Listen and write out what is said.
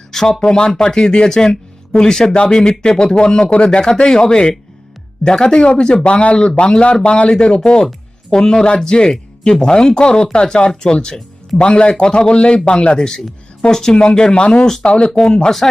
সব প্রমাণ পাঠিয়ে দিয়েছেন। পুলিশের দাবি মিথ্যে প্রতিপন্ন করে দেখাতেই হবে যে বাংলার বাঙালিদের ওপর অন্য রাজ্যে কি ভয়ঙ্কর অত্যাচার চলছে। বাংলায় কথা বললেই বাংলাদেশি। পশ্চিমবঙ্গের মানুষ তাহলে কোন ভাষায়?